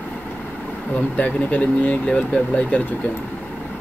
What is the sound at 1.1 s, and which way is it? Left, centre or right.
Speech, left.